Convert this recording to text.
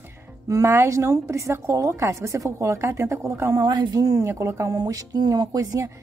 Mas não precisa colocar. Se você for colocar, tenta colocar uma larvinha, colocar uma mosquinha, uma coisinha.